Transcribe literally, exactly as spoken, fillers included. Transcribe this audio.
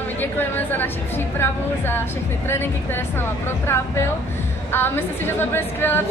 My děkujeme za naši přípravu, za všechny tréninky, které s náma protrápil. A myslím si, že jsme byli skvěle.